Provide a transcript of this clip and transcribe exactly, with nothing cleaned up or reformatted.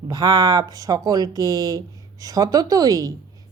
ভাব সকলকে সততই।